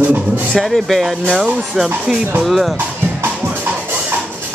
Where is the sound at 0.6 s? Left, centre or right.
Centre.